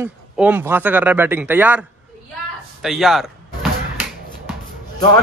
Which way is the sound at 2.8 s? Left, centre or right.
Centre.